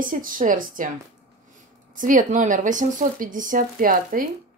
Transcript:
10 шерсти. Цвет номер 855.